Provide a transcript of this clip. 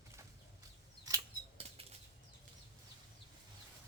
(no speech)